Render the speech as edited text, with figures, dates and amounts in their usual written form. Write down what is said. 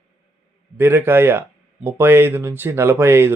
బీరకాయ 35 నుంచి 45.